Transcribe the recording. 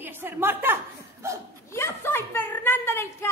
Essere morta! Io soy Fernanda del.